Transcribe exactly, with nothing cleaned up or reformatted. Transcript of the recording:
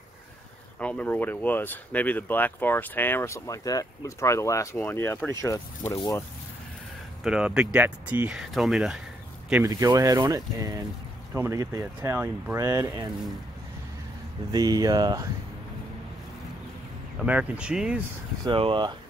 I don't remember what it was. Maybe the Black Forest ham or something like that. It was probably the last one. Yeah, I'm pretty sure that's what it was. But uh, Big Daddy told me to, gave me the go-ahead on it, and told me to get the Italian bread and the uh, American cheese. So uh,